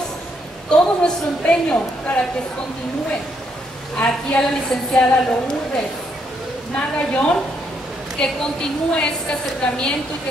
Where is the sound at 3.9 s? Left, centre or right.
Centre.